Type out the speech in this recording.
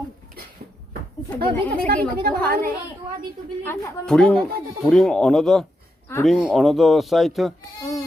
Sige na, sige, magkuha na eh. Bring another site.